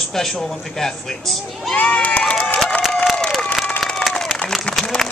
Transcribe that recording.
Special Olympic athletes. And to join